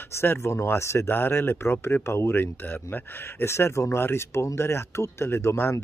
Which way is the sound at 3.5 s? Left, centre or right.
Left.